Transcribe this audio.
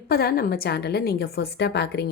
இப்போ தான் நம்ம சேனலை நீங்கள் ஃபர்ஸ்ட்டாக பார்க்குறீங்க.